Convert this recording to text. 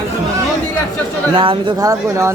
না, আমি তো খারাপ করি না।